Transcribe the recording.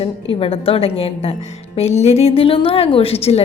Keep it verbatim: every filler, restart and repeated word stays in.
ഇവിടെ തുടങ്ങിയിട്ട. വലിയ രീതിയിലൊന്നും ആഘോഷിച്ചില്ല.